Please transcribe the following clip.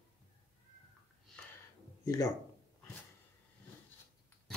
إلى.